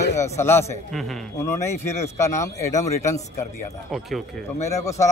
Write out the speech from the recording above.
सलाह से उन्होंने ही फिर उसका नाम एडम रिटर्न्स कर दिया था। Okay okay. तो मेरे को सर।